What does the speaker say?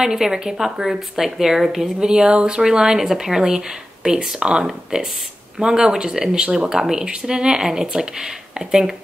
My new favorite K-pop groups, like their music video storyline is apparently based on this manga, which is initially what got me interested in it. And it's like, I think